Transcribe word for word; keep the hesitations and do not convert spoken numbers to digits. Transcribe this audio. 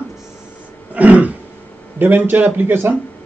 Debenture application.